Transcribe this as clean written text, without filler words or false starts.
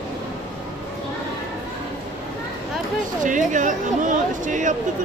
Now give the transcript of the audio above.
Arkadaşlar Şeye gel ama şey yaptık.